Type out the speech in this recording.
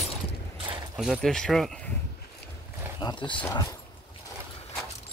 Was that this truck? Not this side.